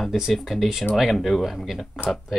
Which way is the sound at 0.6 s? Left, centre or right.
Centre.